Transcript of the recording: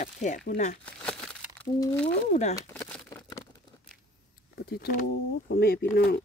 บแท้พุ้นน่ะ โอ้ พุ้นน่ะ ปะติโต พ่อแม่พี่น้อง